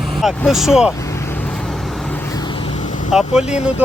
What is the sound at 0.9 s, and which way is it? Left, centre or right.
Vehicle, centre.